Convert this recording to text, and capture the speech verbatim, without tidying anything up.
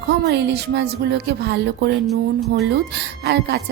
আমার ইলিশ মাছগুলোকে ভালো করে নুন, হলুদ আর কাঁচা।